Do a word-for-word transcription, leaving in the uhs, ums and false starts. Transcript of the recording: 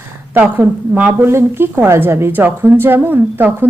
তখন মা বললেন, কি করা যাবে, যখন যেমন তখন।